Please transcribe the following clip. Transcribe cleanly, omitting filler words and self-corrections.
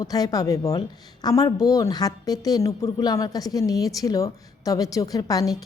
কোথায় পাবে বল? আমার বোন হাত পেতে নুপুরগুলো আমার কাছ থেকে নিয়েছিল, তবে চোখের পানি।